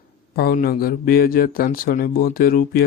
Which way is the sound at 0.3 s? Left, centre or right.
Left.